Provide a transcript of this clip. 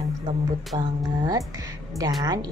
Lembut banget dan.